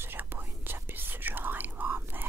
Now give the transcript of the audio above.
Süre boyunca bir sürü hayvan ve